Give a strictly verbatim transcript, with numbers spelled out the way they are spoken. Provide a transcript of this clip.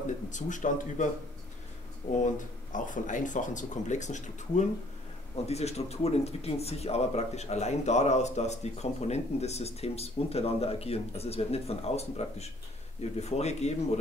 Zustand über und auch von einfachen zu komplexen Strukturen. Und diese Strukturen entwickeln sich aber praktisch allein daraus, dass die Komponenten des Systems untereinander agieren. Also es wird nicht von außen praktisch irgendwie vorgegeben oder